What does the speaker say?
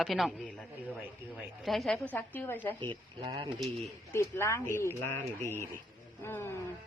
พี่น้อง นี่ละจื้อไว้จื้อไว้ ใช้ใช้ผู้ซักจื้อไว้ใช้ ติดล่างดี ติดล้างดี ติดล่างดีนี่ อืม